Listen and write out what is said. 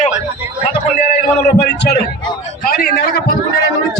11,500 రూపాయలు ఇచ్చాడు. కానీ నెలకు 11,500.